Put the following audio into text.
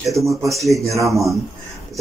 Это мой последний роман.